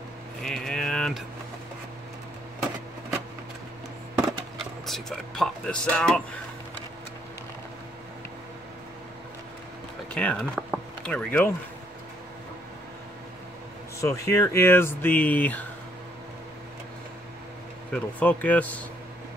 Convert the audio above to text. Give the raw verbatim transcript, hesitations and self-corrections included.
And let's see if I pop this out. If I can. There we go. So here is the, if it'll focus.